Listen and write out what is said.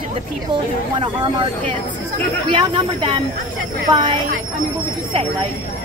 The people who want to harm our kids, we outnumbered them by, I mean, what would you say, like